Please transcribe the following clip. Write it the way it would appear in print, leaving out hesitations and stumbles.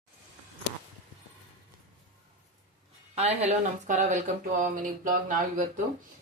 Hi, hello, ನಮಸ್ಕಾರ. Welcome to our mini blog. ನಾವಿವತ್ತು